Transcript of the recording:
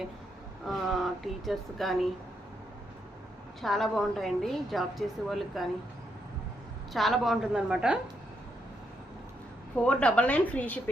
Teachers కానీ చాలా బాగుంటాయండి. జాబ్ చేసే వాళ్ళకి కానీ చాలా బాగుంటుంది అనమాట. 499 free shipping.